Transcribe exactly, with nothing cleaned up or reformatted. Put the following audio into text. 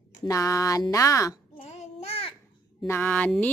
नाना, नानी।